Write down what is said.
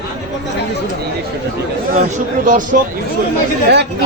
সুপ্রিয় দর্শক, এক।